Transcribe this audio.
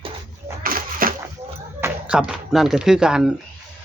ครับ นั่นก็คือการ